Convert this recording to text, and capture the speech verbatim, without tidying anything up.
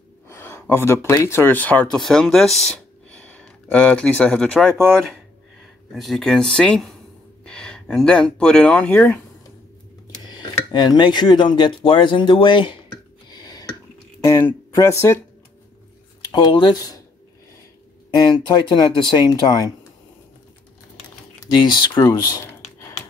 of the plate, so it's hard to film this. Uh, at least I have the tripod, as you can see. And then put it on here, and make sure you don't get wires in the way, and press it, hold it, and tighten at the same time these screws.